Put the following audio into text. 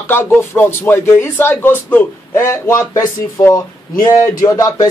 Waka go front small again. Inside go slow, one person for near the other person.